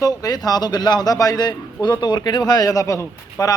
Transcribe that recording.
توں کئی تھاں توں گلا ہوندا بائی دے، اودوں تور کے نہیں وکھایا جاندا پشو، پر۔